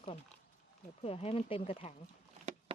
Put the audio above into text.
ก่อน เดี๋ยวเผื่อให้มันเต็มกระถาง